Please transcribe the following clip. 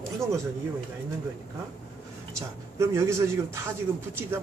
모든 것은 이론이 다 있는 거니까. 자, 그럼 여기서 지금 다 지금 붓질이 다.